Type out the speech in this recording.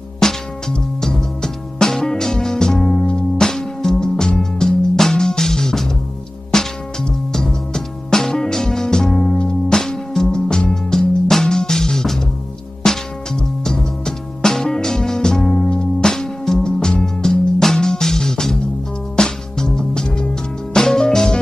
(no speech)